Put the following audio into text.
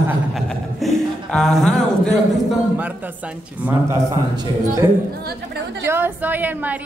Ajá, ¿usted artista? Marta Sánchez. Marta Sánchez, ¿usted? Yo soy el marido.